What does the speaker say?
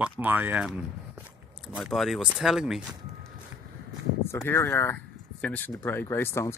What my body was telling me. So here we are, finishing the Bray Greystones.